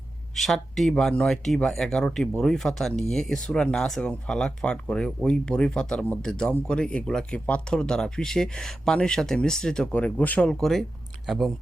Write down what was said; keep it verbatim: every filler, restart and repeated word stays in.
সাতটি বা নয়টি বা এগারোটি বড়ই পাতা নিয়ে এ সূরা নাস এবং ফালাক পাঠ করে ওই বড়ই পাতার মধ্যে দম করে এগুলাকে পাথর দ্বারা পিষে পানির সাথে মিশ্রিত করে গোসল করে এবং।